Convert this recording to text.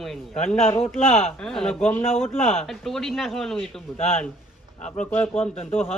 ઘરના રોટલા અને ગોમના ઓટલા. તોડી નાખવાનું એ તો બધું. તાન આપણે કોઈ કોમ ધંધો.